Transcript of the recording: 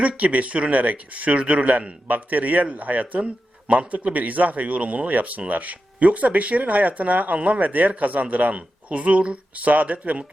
Gibi sürünerek sürdürülen bakteriyel hayatın mantıklı bir izah ve yorumunu yapsınlar. Yoksa beşerin hayatına anlam ve değer kazandıran huzur, saadet ve mutluluk